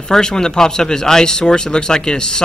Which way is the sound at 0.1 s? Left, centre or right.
Centre.